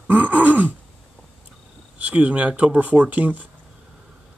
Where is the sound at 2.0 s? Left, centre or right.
Right.